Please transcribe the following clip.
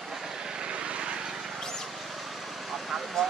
អត់ខាត់បង។